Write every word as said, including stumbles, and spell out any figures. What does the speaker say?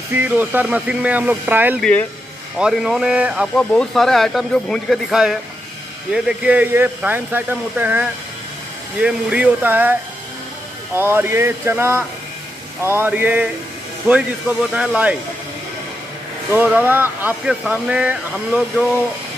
इसी roster machine में हम लोग ट्रायल दिए और इन्होंने आपको बहुत सारे आइटम जो भूंज के दिखाए। ये देखिए, ये फ्राइम्स आइटम होते हैं, ये मूढ़ी होता है और ये चना और ये सोई जिसको बोलते हैं लाई। तो दादा आपके सामने हम लोग जो।